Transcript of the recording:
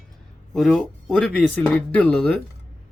ഒരു piece lid ഉള്ളത്.